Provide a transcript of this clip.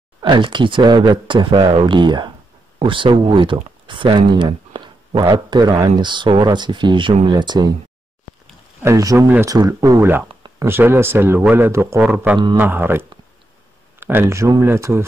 الكتابة التفاعلية. أسود. ثانيا، أعبر عن الصورة في جملتين. الجملة الأولى: جلس الولد قرب النهر. الجملة.